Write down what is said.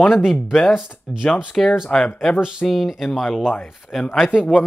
One of the best jump scares I have ever seen in my life. And I think what